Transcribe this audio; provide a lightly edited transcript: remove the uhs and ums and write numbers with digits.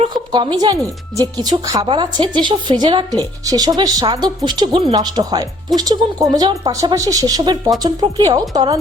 খুব কমই জানি যে কিছু খাবার আছে যেসব ফ্রিজে রাখলে সেসবের স্বাদ ও পুষ্টিগুণ নষ্ট হয়। পুষ্টিগুণ কমে যাওয়ার পাশাপাশি সেসবের পচন প্রক্রিয়াও।